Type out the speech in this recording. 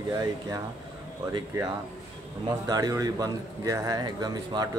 गया, एक यहाँ और एक यहाँ। मस्त दाढ़ी वाड़ी बन गया है, एकदम स्मार्ट।